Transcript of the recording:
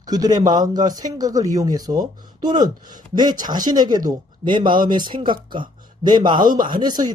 그들의 마음과 생각을 이용해서 또는 내 자신에게도 내 마음의 생각과 내 마음 안에서.